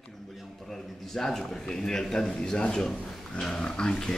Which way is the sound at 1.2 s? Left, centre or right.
Centre.